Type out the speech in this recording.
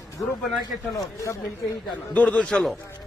Group बना के चलो, सब मिलके ही जाना। दूर दूर चलो।